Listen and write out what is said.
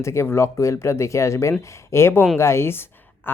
থেকে ভ্লগ 12টা দেখে আসবেন। এবং গাইস,